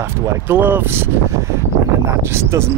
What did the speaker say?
I have to wear gloves, and then that just doesn't